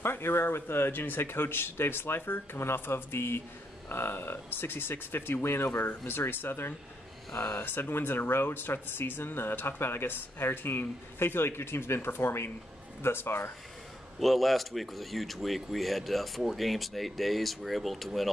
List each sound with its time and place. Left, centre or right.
0.0 s speech: left
14.2 s speech: centre